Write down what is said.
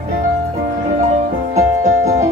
(no speech)